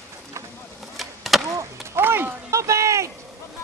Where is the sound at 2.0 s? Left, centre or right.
Right.